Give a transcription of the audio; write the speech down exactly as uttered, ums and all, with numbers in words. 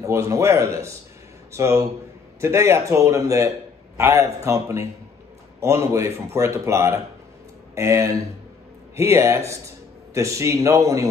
I wasn't aware of this. So today I told him that I have company on the way from Puerto Plata, and he asked, does she know anyone?